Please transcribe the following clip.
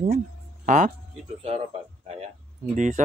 Yan. Ha? Dito sa harapan. Kaya. Hindi sa.